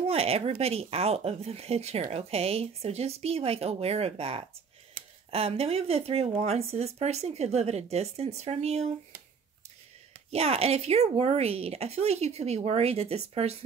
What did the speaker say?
Want everybody out of the picture, okay? So just be like aware of that. Then we have the Three of Wands. So this person could live at a distance from you. Yeah, and if you're worried, I feel like you could be worried that this person